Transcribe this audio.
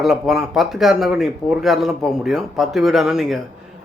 போனால் 10 கார்னால் கூட நீங்கள் ஒரு காரில் தான் போக முடியும். 10 வீடானால் நீங்கள்.